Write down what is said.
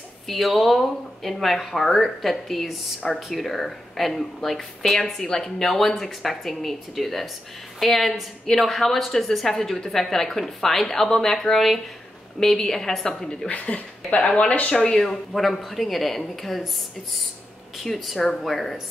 Feel in my heart that these are cuter and like fancy, like no one's expecting me to do this. And you know, how much does this have to do with the fact that I couldn't find elbow macaroni? Maybe it has something to do with it. But I want to show you what I'm putting it in because it's cute serveware.